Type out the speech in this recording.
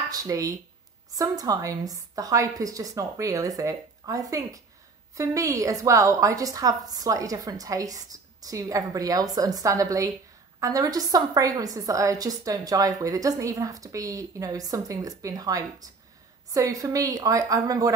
Actually, sometimes the hype is just not real, is it? I think for me as well, I just have slightly different taste to everybody else, understandably. And there are just some fragrances that I just don't jive with. It doesn't even have to be, you know, something that's been hyped. So for me, I remember when